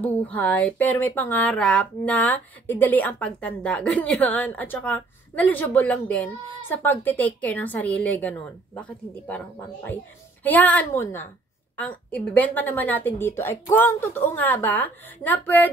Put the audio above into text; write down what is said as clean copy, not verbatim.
Buhay, pero may pangarap na i-delay ang pagtanda, ganyan. At saka, knowledgeable lang din sa pagte-take care ng sarili, ganun. Bakit hindi parang pantay? Hayaan mo na. Ang ibebenta naman natin dito ay kung totoo nga ba na pwede.